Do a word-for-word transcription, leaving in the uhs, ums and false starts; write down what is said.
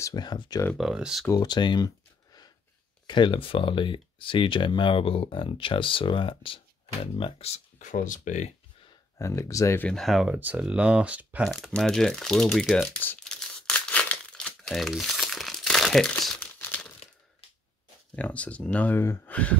So we have Joe Burrow's score team, Caleb Farley, C J Marable and Chazz Surratt, and then Maxx Crosby and Xavier Howard. So last pack magic, will we get a hit? The answer is no.